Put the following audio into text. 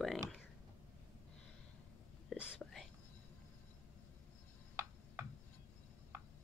This way.